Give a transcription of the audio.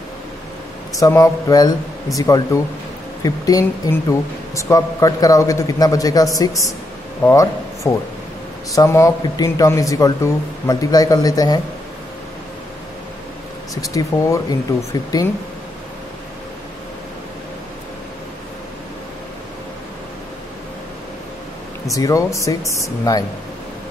Sum of 12 is equal to 15 into, इसको आप cut कराओगे तो कितना बचेगा 6 और 4। Sum of 15 term is equal to, multiply कर लेते हैं, 64 into 15 0 6 9।